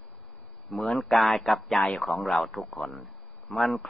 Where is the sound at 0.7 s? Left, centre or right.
Centre.